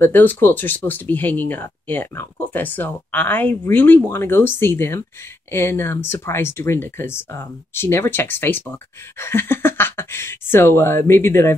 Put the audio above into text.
But those quilts are supposed to be hanging up at Mountain Quilt Fest. So I really want to go see them and surprise Durinda because she never checks Facebook. So maybe that I've